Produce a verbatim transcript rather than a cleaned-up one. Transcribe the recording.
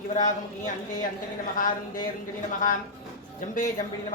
வராகமுகி அந்தே அந்தனி நமஹ, அருந்தே அருந்தினி நமஹ, ஜம்பே ஜம்பினி நம.